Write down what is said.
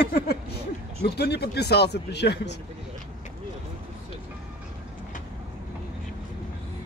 Ну, кто не подписался, отвечаем.